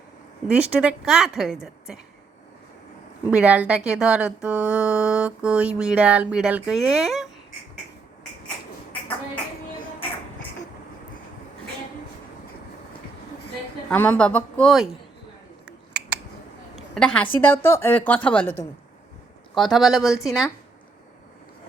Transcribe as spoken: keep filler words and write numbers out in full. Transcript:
দৃষ্টিতে কাত হয়ে যাচ্ছে। বিড়ালটাকে ধরো তো, কই বিড়াল, বিড়াল কই রে? আমার বাবা কই? এটা হাসি দাও তো। কথা বলো তুমি, কথা বলো বলছি না।